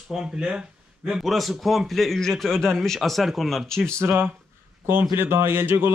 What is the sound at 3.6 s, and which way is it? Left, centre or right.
Speech, centre.